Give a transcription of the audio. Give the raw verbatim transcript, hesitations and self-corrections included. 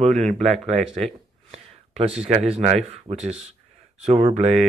Molded in black plastic. Plus he's got his knife, which is silver blade.